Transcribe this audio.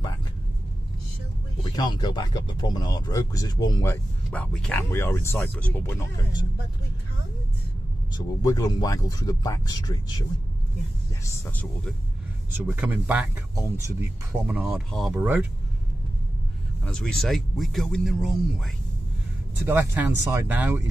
Back. Shall we? Well, we can't go back up the Promenade Road because it's one way. Well, we can, we are in Cyprus, but we're not going to. But we can't. So we'll wiggle and waggle through the back streets, shall we? Yes. Yes, that's what we'll do. So we're coming back onto the Promenade Harbour Road. And as we say, we go in the wrong way. To the left-hand side now is